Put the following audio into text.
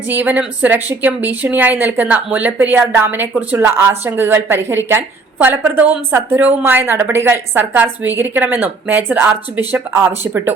ജീവനും സുരക്ഷയ്ക്കും ഭീഷണിയായി നിൽക്കുന്ന മുല്ലപ്പെരിയാർ ഡാമിനെക്കുറിച്ചുള്ള ആശങ്കകൾ പരിഹരിക്കാൻ ഫലപ്രദവും സത്വരവുമായ നടപടികൾ സർക്കാർ സ്വീകരിക്കണമെന്നും major arch bishop ആവശ്യപ്പെട്ടു.